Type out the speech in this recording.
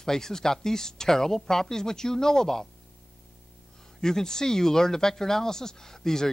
Space has got these terrible properties which you know about. You can see you learned the vector analysis. These are